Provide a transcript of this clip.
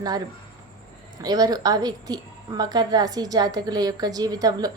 ఎవరు ఆ వ్యక్తి మకర రాశి జాతకుల యొక్క జీవితంలో?